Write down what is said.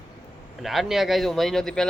અને આજની આગાહી જો મહિનોથી પહેલા.